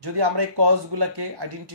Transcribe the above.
যদি আমরা এই কজগুলোকে আইডেন্টিফাই